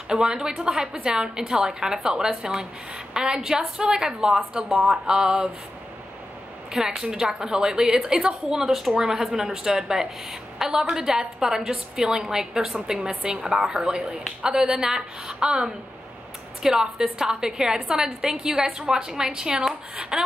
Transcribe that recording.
I wanted to wait till the hype was down until I kind of felt what I was feeling. And I just feel like I've lost a lot of connection to Jaclyn Hill lately. It's a whole nother story my husband understood, but I love her to death, but I'm just feeling like there's something missing about her lately. Other than that, let's get off this topic here. I just wanted to thank you guys for watching my channel, and I